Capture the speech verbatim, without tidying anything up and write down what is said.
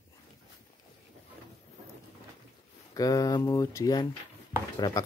Kemudian berapa